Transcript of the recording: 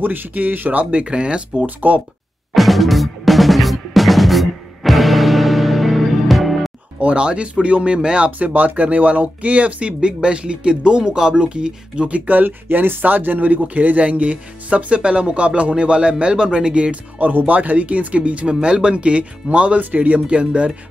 ऋषिकेश और आप देख रहे हैं स्पोर्ट्स कॉप। और आज इस वीडियो में मैं आपसे बात करने वाला हूं KFC big bash league के दो मुकाबलों की, जो कि कल यानी 7 जनवरी को खेले जाएंगे। सबसे पहला मुकाबला होने वाला है मेलबर्न रेनेगेड्स और होबार्ट हरिकेन्स के बीच में मेलबर्न के मार्वल स्टेडियम के अंदर।